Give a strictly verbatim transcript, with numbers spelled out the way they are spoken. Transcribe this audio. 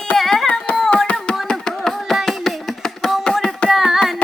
মোর মন ভুলাইলে, ও মোর প্রাণ।